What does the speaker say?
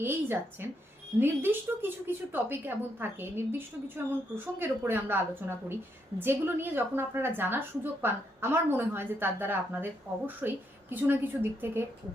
পেয়েই যাচ্ছেন। নির্দিষ্ট কিছু কিছু টপিক এমন থাকে, নির্দিষ্ট কিছু এমন প্রসঙ্গের উপরে আমরা আলোচনা করি, যেগুলো নিয়ে যখন আপনারা জানার সুযোগ পান, আমার মনে হয় যে তার দ্বারা আপনাদের অবশ্যই কিছু না কিছু দিক থেকে।